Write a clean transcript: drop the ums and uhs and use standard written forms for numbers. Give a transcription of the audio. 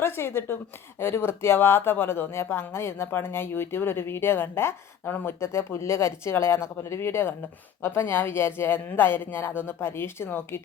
ചെയ്തിട്ടും ഒരു വൃത്തിയാവാത്ത പോലെ തോന്നി. അപ്പോൾ അങ്ങനെ ഇരുന്നപ്പോഴാണ് ഞാൻ യൂട്യൂബിലൊരു വീഡിയോ കണ്ടത്. നമ്മുടെ മുറ്റത്തെ പുല്ല് കരിച്ച് കളയാന്നൊക്കെ പറഞ്ഞൊരു വീഡിയോ കണ്ടു. അപ്പം ഞാൻ വിചാരിച്ചു എന്തായാലും ഞാൻ അതൊന്ന് പരീക്ഷിച്ച് നോക്കിയിട്ട്.